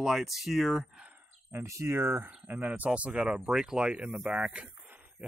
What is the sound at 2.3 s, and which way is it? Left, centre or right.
Speech, right.